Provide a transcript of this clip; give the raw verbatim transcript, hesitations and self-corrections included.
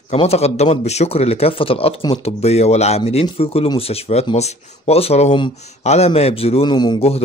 كما تقدمت بالشكر لكافة الأطقم الطبية والعاملين في كل مستشفيات مصر وأسرهم على ما يبذلونه من جهد.